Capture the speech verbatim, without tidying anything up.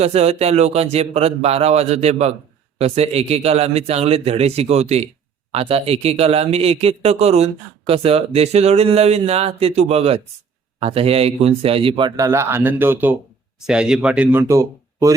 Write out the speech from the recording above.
कसं त्या लोकांचे परत बारा वाजवते बघ, कसं एकेकाला मी चांगले धडे शिकवते. आता एकेकाला मी एक एकटं करून कसं देशोधडीला लावीन ना ते तू बघच. आता हे ऐकून सयाजी पाटलाला आनंद होतो. सयाजी पाटील म्हणतो, पोरी.